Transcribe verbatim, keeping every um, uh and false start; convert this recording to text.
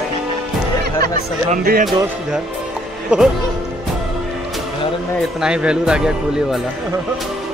घर में सब हम भी हैं दोस्त इधर। घर में इतना ही वैल्यू रह गया कूली वाला।